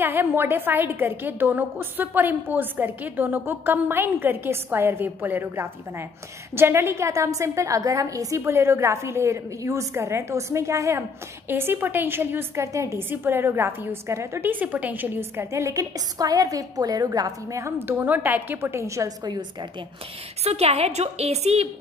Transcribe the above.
क्या है, मॉडिफाइड करके दोनों को सुपर इम्पोज करके दोनों को कंबाइन करके square wave polarography बनाया। जनरली क्या था, हम सिंपल अगर हम AC polarography use कर रहे हैं तो उसमें क्या है, हम AC potential use करते हैं, DC polarography use कर रहे हैं तो DC potential use करते हैं, लेकिन square wave polarography में हम दोनों टाइप के पोटेंशियल्स को यूज करते हैं। सो क्या है, जो एसी